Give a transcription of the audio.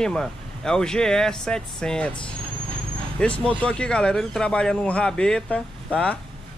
É o GE700. Esse motor aqui, galera, ele trabalha num rabeta, tá?